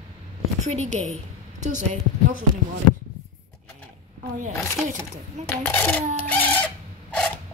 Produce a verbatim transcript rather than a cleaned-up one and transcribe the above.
It's pretty gay to say. No floating bodies. And, oh yeah, it's gay tested. Okay, bye.